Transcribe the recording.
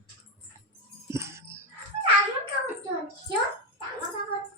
জামা কাপড়। জামা কাপড়।